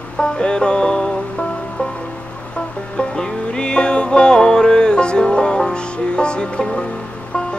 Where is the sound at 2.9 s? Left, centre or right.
Centre.